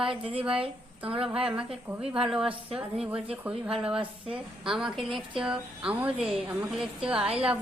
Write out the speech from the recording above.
ভাই, দিদি ভাই, তোমরা ভাই আমাকে খুবই ভালোবাসছো। আপনি বলছে খুবই ভালোবাসছে আমাকে, লিখছো আমোদে, আমাকে লিখছো I love.